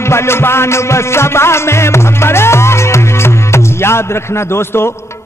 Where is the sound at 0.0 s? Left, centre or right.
Left.